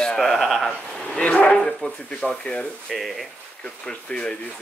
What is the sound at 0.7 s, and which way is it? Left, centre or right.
Speech, centre.